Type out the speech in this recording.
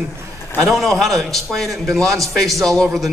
I don't know how to explain it, and bin Laden's face is all over the